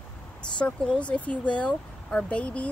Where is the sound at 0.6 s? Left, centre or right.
Centre.